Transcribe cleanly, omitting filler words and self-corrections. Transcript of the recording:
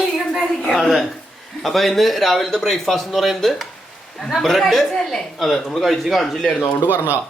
അതെ, അപ്പൊ ഇന്ന് രാവിലത്തെ ബ്രേക്ക്ഫാസ്റ്റ് എന്ന് പറയുന്നത് ബ്രെഡ്. അതെ, നമ്മൾ കഴിച്ച് കാണിച്ചില്ലായിരുന്നു, അതുകൊണ്ട് പറഞ്ഞാ.